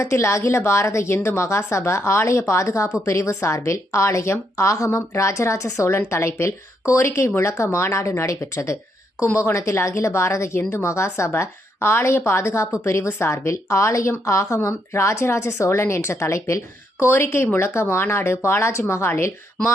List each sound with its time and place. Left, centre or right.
0.0 s a woman's voice: left